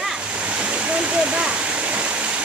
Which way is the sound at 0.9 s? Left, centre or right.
Right.